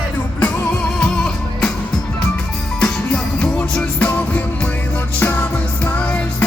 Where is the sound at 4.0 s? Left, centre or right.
Left.